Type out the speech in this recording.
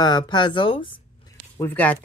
Puzzles. We've got